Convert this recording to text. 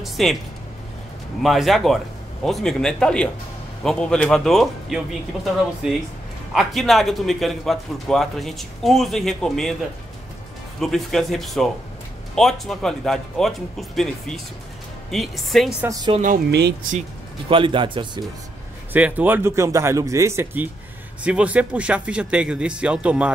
Sempre. Mas é agora. 11 mil, a caminhonete tá ali, ó. Vamos pro elevador e eu vim aqui mostrar pra vocês. Aqui na Águia Automecânica 4x4 a gente usa e recomenda lubrificantes Repsol. Ótima qualidade, ótimo custo-benefício e sensacionalmente de qualidade, senhoras e senhores. Certo? O óleo do câmbio da Hilux é esse aqui. Se você puxar a ficha técnica desse automático,